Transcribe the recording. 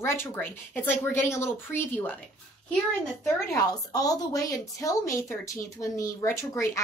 Retrograde. It's like we're getting a little preview of it. Here in the third house, all the way until May 13th, when the retrograde